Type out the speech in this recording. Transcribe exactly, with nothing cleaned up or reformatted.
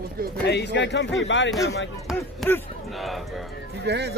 Hey, he's gonna come for your body now, Mikey. Nah, bro. Keep your hands